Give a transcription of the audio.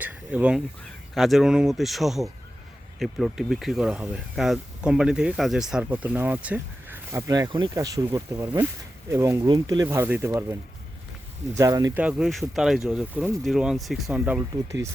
এবং কাজের অনুমতি সহ এই প্লটটি বিক্রি করা হবে। কাজ কোম্পানি থেকে কাজের ছাড়পত্র নেওয়া আছে। আপনারা এখনই কাজ শুরু করতে পারবেন এবং রুম তুলে ভাড়া দিতে পারবেন। যারা নিতে আগ্রহী শুধু তারাই যোগাযোগ করুন 0161223।